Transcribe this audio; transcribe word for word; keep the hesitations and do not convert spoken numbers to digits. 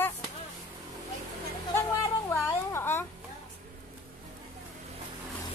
Nang warung wae, heeh.